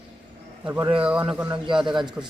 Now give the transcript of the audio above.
তারপরে অনেক অনেক জায়গাতে কাজ করছি।